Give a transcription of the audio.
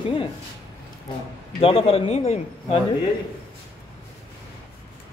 है, ज़्यादा फर्क नहीं है कहीं। हाँ जी।